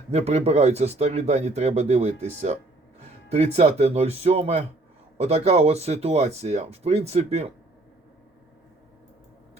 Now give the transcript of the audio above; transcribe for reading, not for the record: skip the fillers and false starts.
Не прибираються старі дані, треба дивитися. 30.07. Отака от ситуація. В принципі,